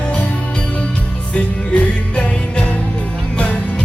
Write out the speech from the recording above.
สิ่งอื่นใดนั้นมัน